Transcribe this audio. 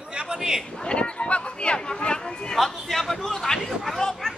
Siapa nih? Ada gedung bagus dia. Waktu siapa dulu tadi belum.